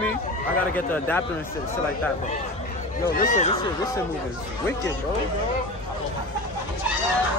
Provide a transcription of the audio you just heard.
Me? I gotta get the adapter and shit like that, bro. Yo, this shit moving wicked, bro.